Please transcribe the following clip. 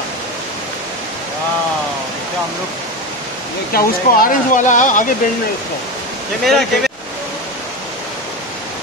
वाह, क्या हम लोग ये क्या उसको ऑरेंज वाला आगे भेजना है उसको। कैमरा।